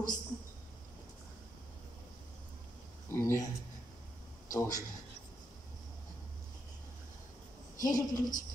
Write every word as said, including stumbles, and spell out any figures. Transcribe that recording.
Грустно. Мне тоже. Я люблю тебя.